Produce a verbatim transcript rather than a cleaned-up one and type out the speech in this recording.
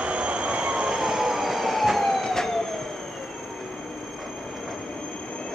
(no speech)